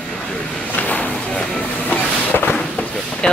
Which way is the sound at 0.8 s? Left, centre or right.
Left.